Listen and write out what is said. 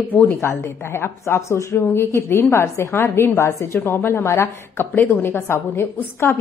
वो निकाल देता है। आप सोच रहे होंगे कि रिन बार से, हाँ रिन बार से जो नॉर्मल हमारा कपड़े धोने का साबुन है उसका भी।